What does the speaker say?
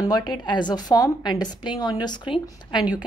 Converted as a form and displaying on your screen, and you can.